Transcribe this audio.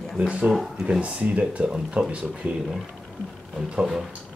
So you can see that on top is okay, you know. On top.